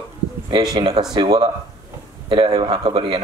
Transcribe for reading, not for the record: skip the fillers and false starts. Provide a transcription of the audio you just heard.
Meeshiina kasii wada. Ilaahay waxaan ka baryaynaa.